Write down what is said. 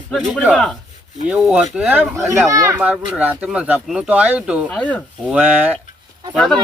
ભૂલી ગયો. એવું હતું એમ? એટલે હવે મારું પેલું રાતે મને સપનું તો આવ્યું હતું. આવ્યું. હવે. આ તો.